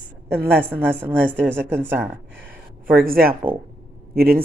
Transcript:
Unless there's a concern. For example, you didn't